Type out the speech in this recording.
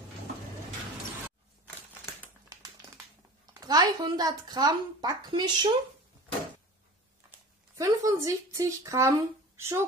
300 Gramm Backmischung, 75 Gramm